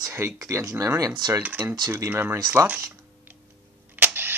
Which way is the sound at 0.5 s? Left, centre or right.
Right.